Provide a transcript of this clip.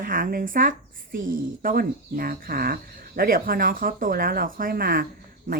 ถางหนึ่งสัก 4 ต้นนะคะ แล้วเดี๋ยวพอน้องเขาโตแล้วเราค่อยมา